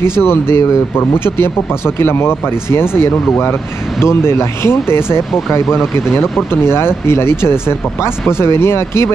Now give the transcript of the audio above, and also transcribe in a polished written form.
Donde por mucho tiempo pasó aquí la moda parisiense y era un lugar donde la gente de esa época, y bueno, que tenía la oportunidad y la dicha de ser papás, pues se venían aquí.